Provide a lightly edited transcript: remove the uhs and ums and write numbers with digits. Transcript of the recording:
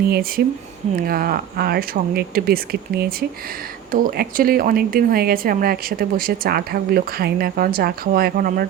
নিয়েছি, আর সঙ্গে একটু বিস্কিট নিয়েছি। তো অ্যাকচুয়ালি অনেক দিন হয়ে গেছে আমরা একসাথে বসে চা ঠাগুলো খাই না, কারণ চা খাওয়া এখন আমরা।